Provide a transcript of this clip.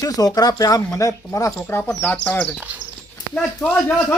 શું છોકરા પ્યામ મને તમારા છોકરા પર દાંત આવે છે. એટલે ચો જ્યાં છો.